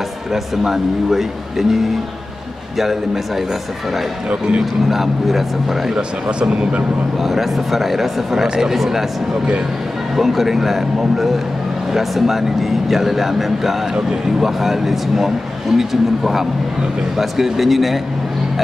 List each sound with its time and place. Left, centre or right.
0.3 s a man's voice: centre
4.3 s speech: right
4.8 s speech: centre
5.9 s speech: right
7.2 s speech: centre
10.1 s a man's voice: centre